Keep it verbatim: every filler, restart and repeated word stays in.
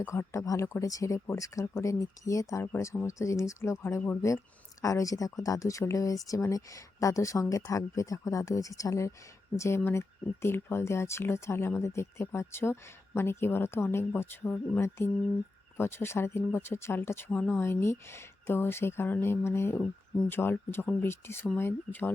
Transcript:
ঘরটা ভালো করে ঝেড়ে পরিষ্কার করে নিকিয়ে তারপরে সমস্ত জিনিসগুলো ঘরে ভরবে। আর ওই যে দেখো দাদু চলেও এসেছে, মানে দাদুর সঙ্গে থাকবে। দেখো দাদু ওই যে চালের যে মানে তিলফল দেওয়া ছিল চালে আমাদের দেখতে পাচ্ছ, মানে কি বলতো অনেক বছর মানে তিন বছর সাড়ে তিন বছর চালটা ছোঁয়ানো হয়নি। তো সেই কারণে মানে জল যখন বৃষ্টির সময় জল।